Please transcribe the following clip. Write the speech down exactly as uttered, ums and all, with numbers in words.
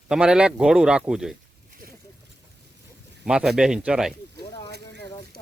તમારે એટલે એક ઘોડું રાખવું જોઈએ, માથે બેહીને ચરાય.